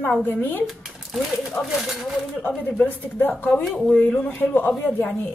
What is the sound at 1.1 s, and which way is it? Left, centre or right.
Speech, centre.